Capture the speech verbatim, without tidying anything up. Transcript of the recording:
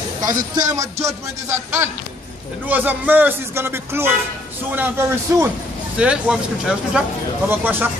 Because the time of judgment is at hand. The doors of mercy is going to be closed soon and very soon. See? What scripture? What scripture? Go back, question.